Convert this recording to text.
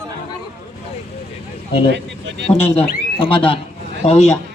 Hello, पुन्हा एकदा समाधान पाहूया.